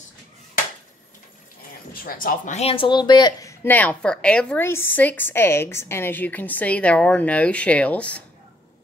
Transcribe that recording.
And just rinse off my hands a little bit. Now, for every 6 eggs, and as you can see, there are no shells.